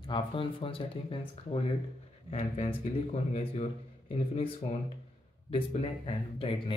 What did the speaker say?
After on phone setting, friends, scroll it and friends, click on guys your Infinix phone display and brightness.